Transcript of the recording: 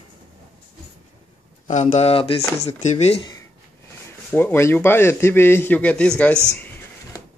And this is the TV. When you buy a TV, you get this, guys.